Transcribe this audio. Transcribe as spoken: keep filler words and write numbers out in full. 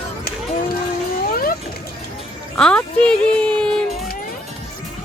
Aferin.